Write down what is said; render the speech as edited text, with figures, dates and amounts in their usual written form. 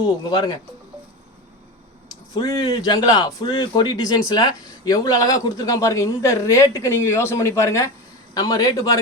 இங்கே பாருங்க, full ஜங்களா, full கொடி டிசைன்ஸில் எவ்வளோ அழகாக கொடுத்துருக்கான் பாருங்க. இந்த ரேட்டுக்கு நீங்கள் யோசனை பண்ணி பாருங்க. நம்ம ரேட்டு பாருங்க.